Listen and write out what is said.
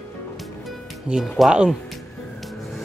Nhìn quá ưng.